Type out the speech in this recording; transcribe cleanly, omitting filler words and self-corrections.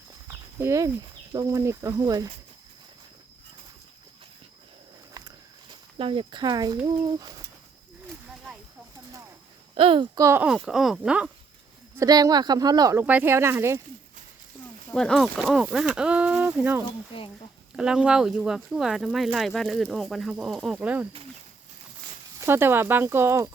นี่เด้นี่ลงมานี่ก็ห่วย เราอยากขายอยู่ เออกอออกก็ออกเนาะ แสดงว่าคำเขาเลาะลงไปแถวน่ะเด้ มันออกก็ออกนะคะเออพี่น้อง กำลังเว้าอยู่ว่าคือว่าทำไมไล่บ้านอื่นออกบ้านเฮาบ่ออกออกแล้ว พอแต่ว่าบางกอออก